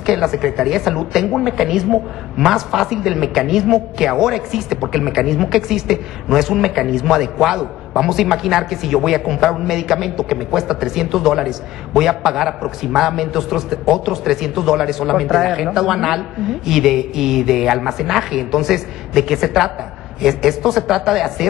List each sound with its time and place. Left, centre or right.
0.0 s a woman's voice: centre